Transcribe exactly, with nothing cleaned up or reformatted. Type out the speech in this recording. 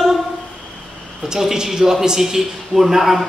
तो चौथी चीज़ जो आपने सीखी वो नअम।